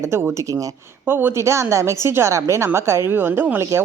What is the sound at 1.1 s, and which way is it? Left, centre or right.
A woman's voice, right.